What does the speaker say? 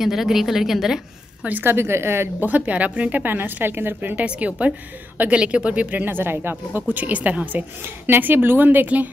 अंदर है, grey colour के अंदर है और इसका भी बहुत प्यारा प्रिंट है, पैनल स्टाइल के अंदर प्रिंट है इसके ऊपर और गले के ऊपर भी प्रिंट नजर आएगा आप लोगों को कुछ इस तरह से। नेक्स्ट ये ब्लू वन देख लें।